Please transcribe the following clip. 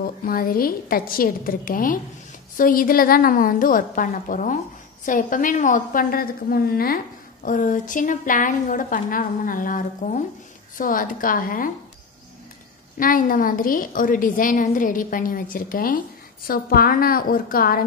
மாதிரி தச்சு எடுத்திருக்கேன். ஸோ இதில் தான் நம்ம வந்து ஒர்க் பண்ண போகிறோம். ஸோ எப்போவுமே நம்ம ஒர்க் பண்ணுறதுக்கு முன்னே ஒரு சின்ன பிளானிங்கோடு பண்ணால் ரொம்ப நல்லாயிருக்கும். ஸோ அதுக்காக நான் இந்த மாதிரி ஒரு டிசைன் வந்து ரெடி பண்ணி வச்சுருக்கேன். ஸோ பானை ஒர்க்கு.